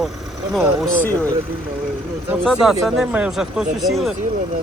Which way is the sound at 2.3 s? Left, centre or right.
Centre.